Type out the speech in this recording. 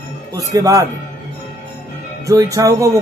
उसके बाद जो इच्छा होगा वो।